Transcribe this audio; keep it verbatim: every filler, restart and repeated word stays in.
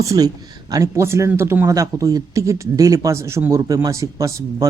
पोचलोय आणि पोचल्यानंतर तुम्हाला दाखवतो हे ticket. Daily pass शंभर रुपये, मासिक पास.